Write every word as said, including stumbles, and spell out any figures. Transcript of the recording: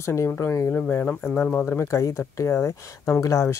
സെൻറ്റിമീറ്ററെങ്കിലും വേണം. എന്നാൽ മാത്രമേ കൈ തട്ടിയാതെ നമുക്ക് ലാവിഷ്.